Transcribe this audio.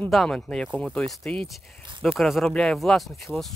Фундамент, на якому той стоїть, доки розробляє власну філософію.